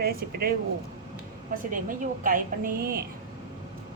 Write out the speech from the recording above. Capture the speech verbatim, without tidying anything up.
สิไปได้วูว่าสิได้มาอยู่ไกลปานนี้